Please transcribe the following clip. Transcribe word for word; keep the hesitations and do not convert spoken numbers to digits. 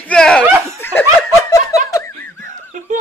Down.